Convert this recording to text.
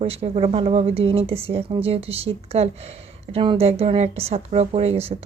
পরিষ্কার করে ভালোভাবে ধুয়ে নিতেছি। এখন যেহেতু শীতকাল, এটার মধ্যে এক ধরনের একটা সাতকুড়া পড়ে গেছে। তো।